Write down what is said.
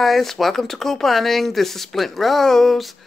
Guys, welcome to Couponing. This is Splint Rose.